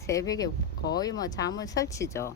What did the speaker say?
새벽에 거의 뭐 잠을 설치죠.